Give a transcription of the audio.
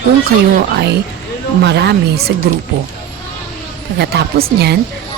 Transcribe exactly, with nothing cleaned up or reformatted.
Kung kayo ay marami sa grupo. Pagkatapos niyan,